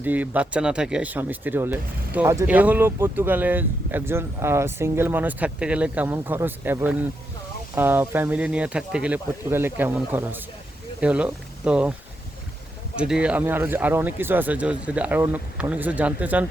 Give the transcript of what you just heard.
যদি বাচ্চা না থাকে, স্বামী স্ত্রী হলে। তো এ হলো পর্তুগালে একজন সিঙ্গেল মানুষ থাকতে গেলে কেমন খরচ এবং ফ্যামিলি নিয়ে থাকতে গেলে পর্তুগালে কেমন খরচ, এ হলো। তো যদি আমি আরও অনেক কিছু আছে, যদি আরও অনেক কিছু জানতে চান।